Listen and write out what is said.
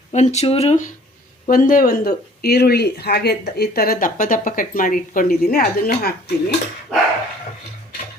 ಒಂಚೂರು ಒಂದೇ ಒಂದು ಈರುಳ್ಳಿ ಹಾಗೆ ಈ ಥರ ದಪ್ಪ ದಪ್ಪ ಕಟ್ ಮಾಡಿ ಇಟ್ಕೊಂಡಿದ್ದೀನಿ, ಅದನ್ನು ಹಾಕ್ತೀನಿ.